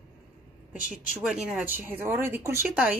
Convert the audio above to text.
باش يتشوى لينا هادشي، حيت already كلشي طايب.